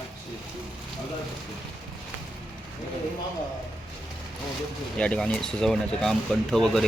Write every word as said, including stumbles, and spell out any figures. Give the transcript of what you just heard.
या ठिकाणी सजवण्याचं काम, कंठ वगैरे.